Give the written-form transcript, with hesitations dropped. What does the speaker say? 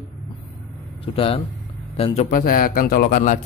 Sudah. Dan coba saya akan colokkan lagi.